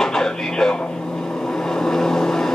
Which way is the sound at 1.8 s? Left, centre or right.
Centre.